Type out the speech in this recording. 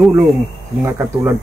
Tulong sa mga katulad.